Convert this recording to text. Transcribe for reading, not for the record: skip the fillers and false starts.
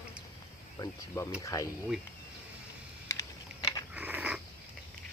มันสิบ่มีไข่ อุ้ย